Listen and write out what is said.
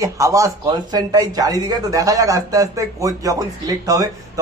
Habas, Constantine চারিদিকে। তো দেখা যাক আস্তে আস্তে কোচ যখন সিলেক্ট হবে।